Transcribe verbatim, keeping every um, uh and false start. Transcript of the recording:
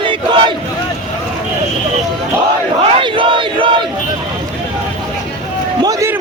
কই? হই হই রই রই মোদির।